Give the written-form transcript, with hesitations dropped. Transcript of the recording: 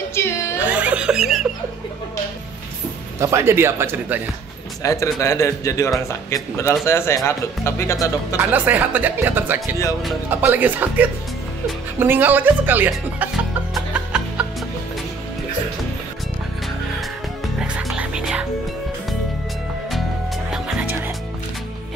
Bapak jadi apa ceritanya? Saya ceritanya jadi orang sakit, padahal saya sehat loh. Tapi kata dokter, Anda sehat aja kelihatan sakit. Iya benar. Apalagi sakit. Meninggal aja sekalian. Periksa kelamin ya. Yang mana cewek?